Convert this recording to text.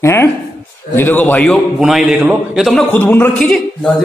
हैं? ये देखो भाइयों बुनाई देख लो, ये तुमने खुद बुन रखी जी?